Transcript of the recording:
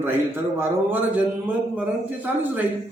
राहील तर वारंवार जन्म मरण ते चालूच राहील.